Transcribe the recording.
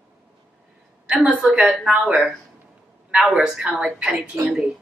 Then let's look at malware. Malware is kind of like penny candy.